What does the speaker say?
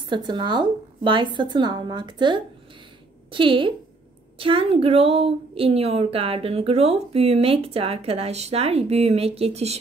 Satın al, buy satın almaktı. Ki can grow in your garden. Grow büyümekti arkadaşlar. Büyümek, yetişmek.